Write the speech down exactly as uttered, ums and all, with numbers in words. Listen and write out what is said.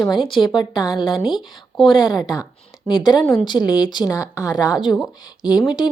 చేపట్టాలని కోరారట. నిద్ర నుంచి లేచిన ఆ రాజు ఏమిటి?